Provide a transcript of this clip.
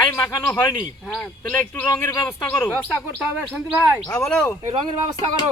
মাখানো হয়নি। হ্যাঁ। তাহলে একটু রঙের ব্যবস্থা করো। ব্যবস্থা করতে হবে সন্দীপ ভাই। হ্যাঁ বলো। এই রঙের ব্যবস্থা করো।